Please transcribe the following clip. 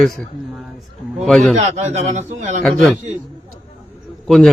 গেছে? কয়জন? একজন। কোন জায়গায়?